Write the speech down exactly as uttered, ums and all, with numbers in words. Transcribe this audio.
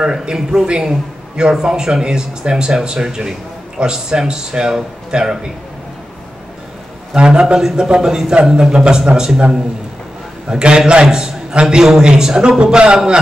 Improving your function is stem cell surgery or stem cell therapy. Uh, nabali, napabalita na naglabas na kasi ng uh, guidelines ang D O H. Ano po ba ang mga